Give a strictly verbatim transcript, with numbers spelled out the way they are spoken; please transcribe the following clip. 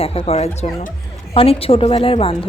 দেখা করার জন্য। অনেক ছোটোবেলার বান্ধবী।